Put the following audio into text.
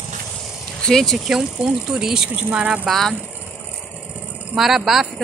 Gente, aqui é um ponto turístico de Marabá. Marabá fica